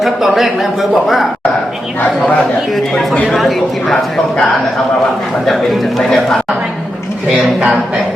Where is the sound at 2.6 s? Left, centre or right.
Centre.